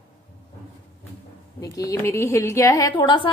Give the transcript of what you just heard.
देखिए ये मेरी हिल गया है थोड़ा सा।